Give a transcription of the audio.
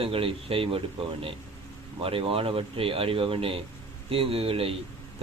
செய்மடுப்பவனே, மறைவானவற்றை அறிபவனே, தீங்குகளை.